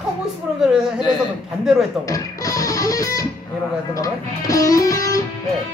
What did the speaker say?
Cowboys From the Hell에서도 반대로 했던 거. 이런 거 했던 거는. 네.